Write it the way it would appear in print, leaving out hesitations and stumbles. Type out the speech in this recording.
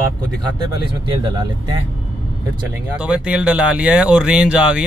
आपको दिखाते हैं, पहले इसमें तेल डला लेते हैं फिर चलेंगे। तो भाई तेल डला लिया है और रेंज आ गई।